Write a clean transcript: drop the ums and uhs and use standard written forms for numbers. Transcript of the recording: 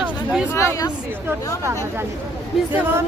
Biz varız. Biz devam.